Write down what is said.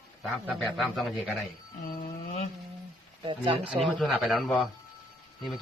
3 38 32 จังซี่ก็ได้ 8 อันนี้มันส่วนหน้าไปแล้วมันบ่ นี่มัน